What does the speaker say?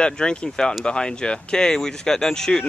That drinking fountain behind you. Okay, we just got done shooting.